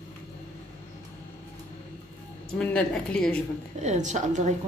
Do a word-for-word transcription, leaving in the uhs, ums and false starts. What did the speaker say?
نتمنى الأكل يعجبك. ان شاء الله غيكون.